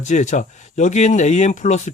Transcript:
자, 여기 있는 an 플러스.